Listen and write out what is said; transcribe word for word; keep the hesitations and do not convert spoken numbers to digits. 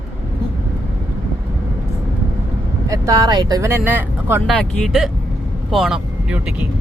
എത്താറായിട്ടോ. ഇവൻ എന്നെ കൊണ്ടാക്കിയിട്ട് പോണം ഡ്യൂട്ടിക്ക്.